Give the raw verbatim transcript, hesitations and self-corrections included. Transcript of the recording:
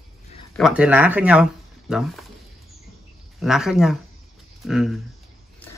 Các bạn thấy lá khác nhau không? Đó, lá khác nhau. Ừ.